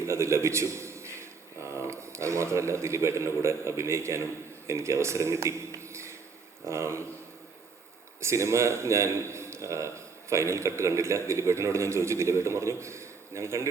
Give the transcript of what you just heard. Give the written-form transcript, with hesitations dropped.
അത് ലഭിച്ചു. അതുമാത്രമല്ല, ദിലീപേട്ടന്റെ കൂടെ അഭിനയിക്കാനും എനിക്ക് അവസരം കിട്ടി. സിനിമ ഞാൻ ഫൈനൽ കട്ട് കണ്ടില്ല. ദിലീപേട്ടനോട് ഞാൻ ചോദിച്ചു. ദിലീപേട്ടൻ പറഞ്ഞു, ഞാൻ.